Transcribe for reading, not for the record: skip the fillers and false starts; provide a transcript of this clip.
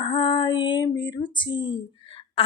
ఆహా ఏమి రుచి.